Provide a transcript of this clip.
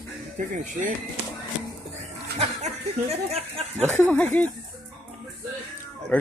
You taking a shit? Look like it.